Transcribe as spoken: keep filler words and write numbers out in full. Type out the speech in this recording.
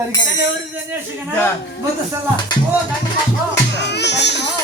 তাহলে ওর জন্য এসে কেন? বলতেছে ও।